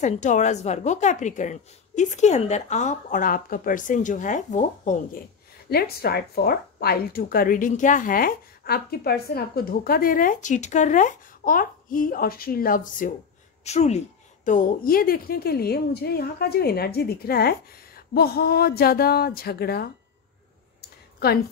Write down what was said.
Taurus, Virgo, Capricorn, इसके अंदर आप और आपका पर्सन जो है वो होंगे। Let's start for pile 2 का रीडिंग क्या है। आपकी पर्सन आपको धोखा दे रहा है, चीट कर रहा है और he or she loves you truly. तो ये देखने के लिए मुझे यहाँ का जो एनर्जी दिख रहा है, बहुत ज़्यादा झगड़ा,